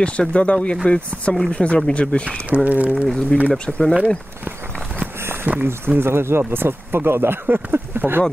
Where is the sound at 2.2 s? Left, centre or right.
Right.